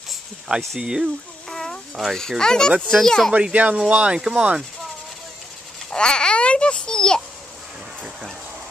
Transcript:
I see you. All right, here we go. Let's send somebody down the line. Come on. I want to see it. Here it comes.